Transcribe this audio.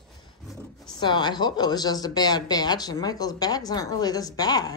So I hope it was just a bad batch, and Michael's bags aren't really this bad.